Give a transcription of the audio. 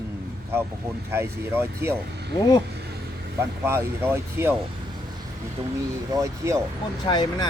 เข้าประโคนชัย400เที่ยว โอ้ บ้านควาวอีก100เที่ยว มีตรงนี้อีก100เที่ยว คนชัยมันน่า